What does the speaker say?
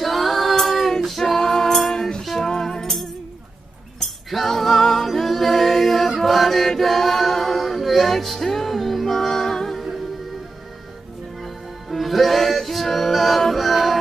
Shine, shine, shine. Come on and lay your body down next to mine. Let your love light.